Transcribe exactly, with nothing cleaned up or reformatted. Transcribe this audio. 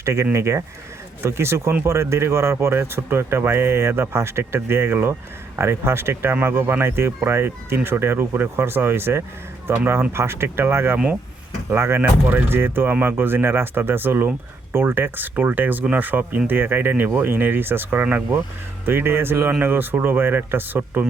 ট্যাগের নিকে। তো কিছুক্ষণ পরে দেরি করার পরে ছোট্ট একটা ভাই এদা ফার্স্ট এগটা দিয়ে গেল। আর এই ফার্স্ট এগটা আমাকে বানাইতে প্রায় তিনশো টাকার উপরে খরচা হয়েছে। তো আমরা এখন ফার্স্ট এগটা লাগামু। লাগানোর পরে যেহেতু আমাকে জিনা রাস্তাতে চলুম, toll tax toll ট্যাক্সগুলো সব ইন থেকে কাইটা নিব, ইনে রিচার্জ করা লাগবো। তো এটাই ছিল অন্য ছোটো ভাইয়ের একটা ছোট্ট।